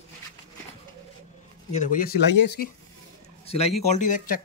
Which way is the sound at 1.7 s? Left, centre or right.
Left.